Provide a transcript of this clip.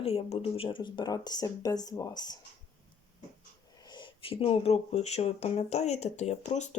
Я буду вже розбиратися без вас. Вхідну обробку, якщо ви пам'ятаєте, то я просто